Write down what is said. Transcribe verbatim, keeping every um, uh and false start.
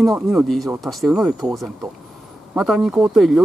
のにの d 乗を足しているので当然と。また二項定理。